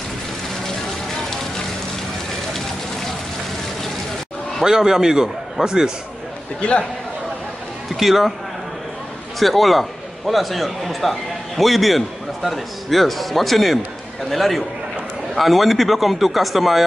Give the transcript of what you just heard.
What you have here, amigo? What's this? Tequila. Tequila. Say hola. Hola, señor. ¿Cómo está? Muy bien. Buenas tardes. Yes. What's your name? Candelario. And when the people come to Costa Maya,